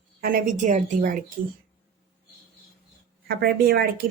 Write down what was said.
અને બીજી અડધી વાડકી. આપણે બે વાડકી.